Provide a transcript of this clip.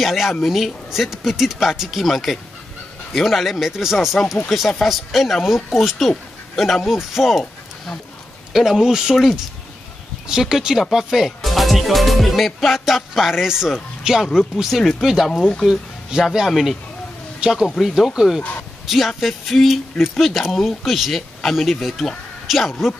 Allait amener cette petite partie qui manquait. Et on allait mettre ça ensemble pour que ça fasse un amour costaud, un amour fort, un amour solide. Ce que tu n'as pas fait. Mais par ta paresse, tu as repoussé le peu d'amour que j'avais amené. Tu as compris? Donc, tu as fait fuir le peu d'amour que j'ai amené vers toi. Tu as repoussé.